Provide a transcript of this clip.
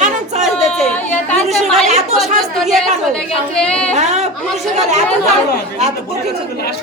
কেন চার্জ দিয়েছে? পুলিশের এত শাস্তি দিয়ে কেন? হ্যাঁ, পুলিশের এত কঠিন।